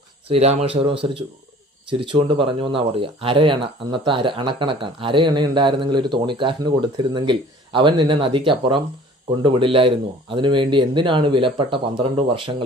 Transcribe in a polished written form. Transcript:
ശ്രീരാമകൃഷ്ണ പരമഹംസർ ചിരിച്ചുകൊണ്ട് പറഞ്ഞു എന്നാ പറയുക, അരയണ, അന്നത്തെ അണക്കണക്കാണ്, അരയണ ഉണ്ടായിരുന്നെങ്കിൽ ഒരു തോണിക്കാരന് കൊടുത്തിരുന്നെങ്കിൽ അവൻ നിന്നെ നദിക്കപ്പുറം കൊണ്ടുവിടില്ലായിരുന്നു. അതിനുവേണ്ടി എന്തിനാണ് വിലപ്പെട്ട 12 വർഷങ്ങൾ?